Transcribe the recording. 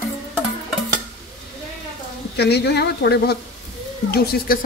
चने जो हैं वो थोड़े बहुत जूसेस के।